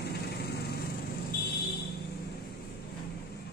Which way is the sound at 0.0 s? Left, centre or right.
Left.